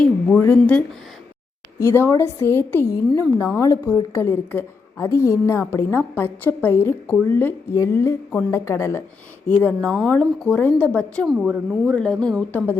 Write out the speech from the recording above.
உளுந்து, இதோட சேர்த்து இன்னும் 4 பொருட்கள் இருக்குது. அது என்ன அப்படின்னா பச்சை பயிறு, கொள்ளு, எள்ளு, கொண்டக்கடலை. இதை நாலும் குறைந்தபட்சம் ஒரு 100லேருந்து 150.